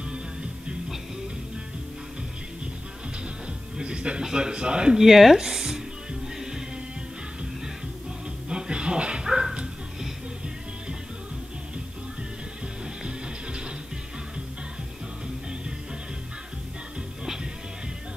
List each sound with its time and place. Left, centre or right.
3.7 s music: right
4.2 s speech: centre
4.9 s speech: centre
8.5 s dog: right